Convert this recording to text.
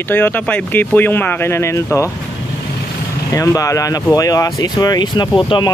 Toyota 5K po yung makina nito. Ayan, bahala na po kayo. As is where is na po to mga.